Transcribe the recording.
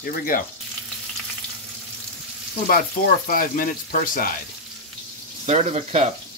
Here we go. About 4 or 5 minutes per side. Third of a cup.